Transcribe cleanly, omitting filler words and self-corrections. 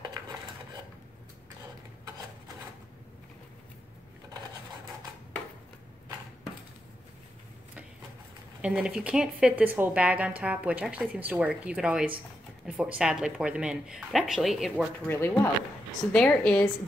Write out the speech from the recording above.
And then if you can't fit this whole bag on top, which actually seems to work, you could always, sadly, pour them in. But actually, it worked really well. So there is